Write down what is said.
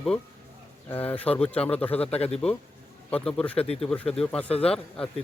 সর্বোচ্চ আমরা 10,000 টাকা দিব। প্রথম পুরস্কার, দ্বিতীয় পুরস্কার দিব 5,000 আর।